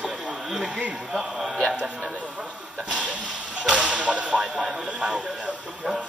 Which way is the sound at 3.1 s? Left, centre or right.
Right.